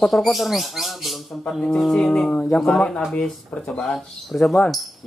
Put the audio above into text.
Kotor-kotor nih. Belum sempat dicuci ini. Yang kemarin habis percobaan. Percobaan.